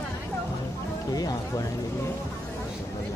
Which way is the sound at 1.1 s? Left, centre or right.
Left.